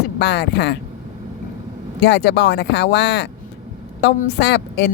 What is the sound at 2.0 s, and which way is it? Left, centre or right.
Speech, left.